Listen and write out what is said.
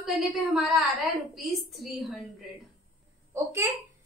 करने पे हमारा आ रहा है ₹300। ओके।